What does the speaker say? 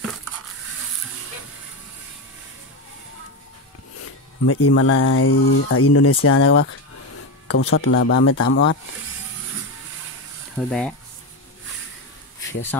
Made in Malaysia, ở Indonesia nha các bác. Công suất là 38W. Hơi bé. Phía sau.